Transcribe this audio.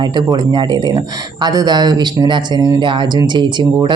പൊളിഞ്ഞാടിയതായിരുന്നു. അത് ഇതാ വിഷ്ണുവിന്റെ അച്ഛനും രാജും ചേച്ചിയും കൂടെ.